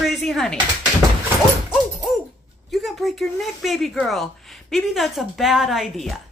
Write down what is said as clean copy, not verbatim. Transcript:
Crazy honey. Oh, oh, oh, you're gonna break your neck, baby girl. Maybe that's a bad idea.